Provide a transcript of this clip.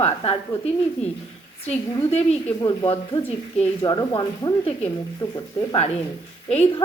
তার প্রতিনিধি শ্রী গুরুদেবই কেবল বদ্ধ জীবকে এই জড়বন্ধন থেকে মুক্ত করতে পারেন। এই।